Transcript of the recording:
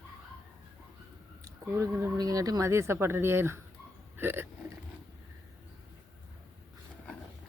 கூழ் கிண்டி முடிக்கங்காட்டி மதிய சாப்பாடு ரெடி ஆயிடும்.